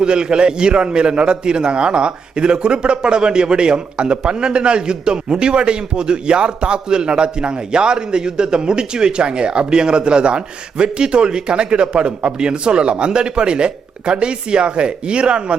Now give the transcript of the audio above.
தாக்குதல்களை ஈரான் மேல நடத்தி இருந்தாங்க. ஆனா இதுல குறிப்பிடப்பட வேண்டிய விடயம், அந்த 12 நாள் யுத்தம் முடிவடையும் போது யார் தாக்குதல் நடத்தினாங்க, யார் இந்த யுத்தத்தை முடிச்சு வச்சாங்க அப்படிங்கிறதுல தான் வெற்றி தோல்வி கணக்கிடப்படும் அப்படின்னு சொல்லலாம். அந்த அடிப்படையில கடைசியாக ஈரான்.